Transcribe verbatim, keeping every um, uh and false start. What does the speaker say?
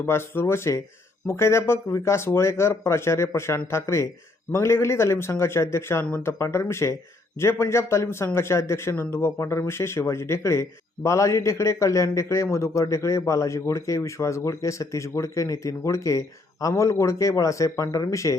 सुभाष सुरवसे, मुख्याध्यापक विकास वळेकर, प्राचार्य प्रशांत ठाकरे, बंगलेगली तालीम संघाचे अध्यक्ष हनुमंत पांढरमिशे, जय पंजाब तालीम संघाचे अध्यक्ष नंदुभाऊ पांढरमिशे, शिवाजी ढेकळे, बालाजी ढेकळे, कल्याण ढेकळे, मधुकर ढेकळे, बालाजी घोडके, विश्वास घोडके, सतीश घोडके, नितीन घोडके, अमोल घोडके, बाळासाहेब पांढरमिशे.